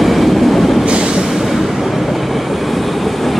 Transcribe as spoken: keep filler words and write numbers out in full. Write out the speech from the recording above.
(no speech)